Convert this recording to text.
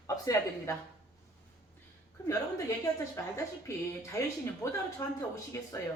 없애야 됩니다. 그럼 여러분들 얘기하다시피 알다시피 자연신이 뭐하러 저한테 오시겠어요?